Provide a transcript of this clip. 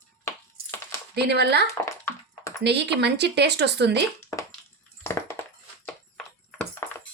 దీనివల్ల నెయ్యికి మంచి టేస్ట్ వస్తుంది.